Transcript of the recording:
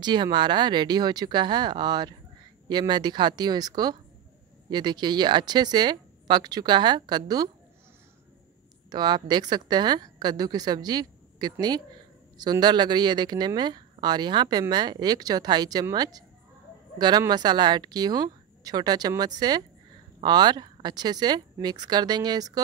जी हमारा रेडी हो चुका है और ये मैं दिखाती हूँ इसको। ये देखिए, ये अच्छे से पक चुका है कद्दू। तो आप देख सकते हैं कद्दू की सब्ज़ी कितनी सुंदर लग रही है देखने में। और यहाँ पे मैं 1/4 चम्मच गरम मसाला ऐड की हूँ छोटा चम्मच से, और अच्छे से मिक्स कर देंगे इसको।